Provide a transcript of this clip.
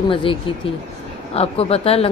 मज़े की थी। आपको पता है।